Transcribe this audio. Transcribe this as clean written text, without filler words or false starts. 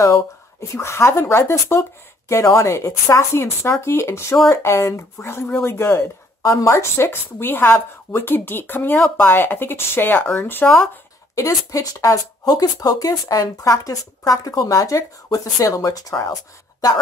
So if you haven't read this book, get on it. It's sassy and snarky and short and really, really good. On March 6th, we have Wicked Deep coming out by, I think it's Shea Ernshaw. It is pitched as Hocus Pocus and Practical Magic with the Salem Witch Trials. That